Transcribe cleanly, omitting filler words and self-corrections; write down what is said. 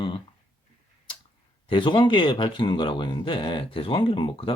대소관계 밝히는 거라고 했는데 대소관계는 뭐 그닥.